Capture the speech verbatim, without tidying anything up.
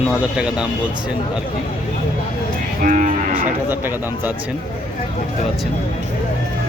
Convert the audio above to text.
হাজার টাকা দাম বলছেন আর কি, ষাট হাজার টাকা দাম চাচ্ছেন, দেখতে পাচ্ছেন।